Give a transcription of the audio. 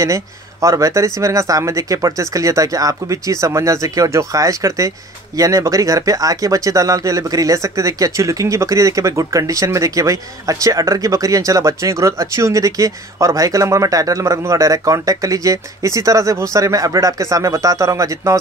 और बेहतर इसी मेरे सामने देख के परचेस कर लिया ताकि आपको भी चीज़ समझ आ सके। और जो ख्वाहिश करते यानी बकरी घर पे आके बच्चे डालना तो ये बकरी ले सकते। देखिए अच्छी लुकिंग की बकरी है, देखिए भाई गुड कंडीशन में, देखिए भाई अच्छे अडर की बकरी है, इंशाल्लाह बच्चों की ग्रोथ अच्छी होंगी। देखिए और भाई का नंबर मैं टाइटल में रख दूंगा, डायरेक्ट कॉन्टैक्ट कर लीजिए। इसी तरह से बहुत सारे मैं अपडेट आपके सामने बताता रहूँगा। जितना हो।